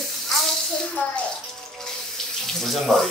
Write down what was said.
무슨 머리?